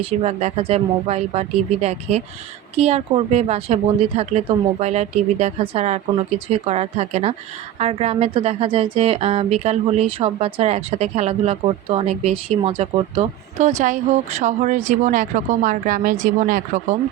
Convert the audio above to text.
বেশিরভাগ দেখা যায় মোবাইল বা টিভি দেখে। কি আর করবে, বাসায় বন্দি থাকলে তো মোবাইল আর টিভি দেখা ছাড়া আর কোনো কিছুই করার থাকে না। আর গ্রামে তো দেখা যায় যে বিকাল হলেই সব বাচ্চারা একসাথে খেলাধুলা করতো, অনেক বেশি মজা করতো। তো যাই হোক, শহরের জীবন একরকম আর গ্রামের জীবন একরকম।